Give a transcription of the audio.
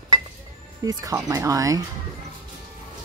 These caught my eye.